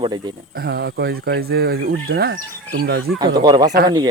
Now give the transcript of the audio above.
বটাই দিই না। হ্যাঁ, কয় কয় যে ওই উঠবে না, তোমরা জি করো। আমি তো ওর বাসা বানিয়ে।